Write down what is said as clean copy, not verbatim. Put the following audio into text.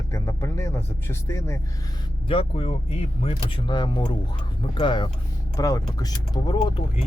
На пальне, на запчастини. Дякую, і ми починаємо рух. Вмикаю правий показчик повороту і